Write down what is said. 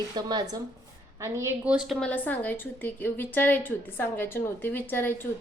इथं माझं. आणि एक गोष्ट मला सांगायची होती की विचारायची होती, सांगायची नव्हती, विचारायची होती.